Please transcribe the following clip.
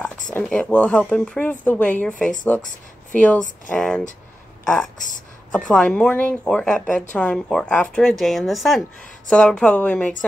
And it will help improve the way your face looks, feels, and acts. Apply morning or at bedtime or after a day in the sun. So that would probably make sense.